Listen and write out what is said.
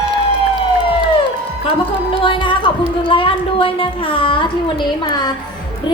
ขอบพระคุณด้วยนะคะ ขอบคุณคุณไลอันด้วยนะคะ ที่วันนี้มา